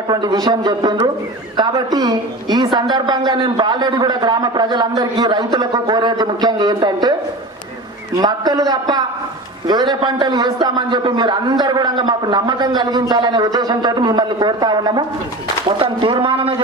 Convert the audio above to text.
విషయం చెప్పిండ్రు. కాబట్టి ఈ సందర్భంగా నేను బాలరెడ్డిగూడ గ్రామ ప్రజలందరికీ, రైతులకు కోరేది ముఖ్యంగా ఏంటంటే, మక్కలు తప్ప వేరే పంటలు వేస్తామని చెప్పి మీరు అందరు కూడా మాకు నమ్మకం కలిగించాలనే ఉద్దేశంతో మిమ్మల్ని కోరుతా ఉన్నాము. మొత్తం తీర్మానమే.